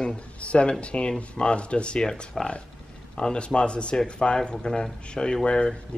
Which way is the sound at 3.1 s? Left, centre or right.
Centre.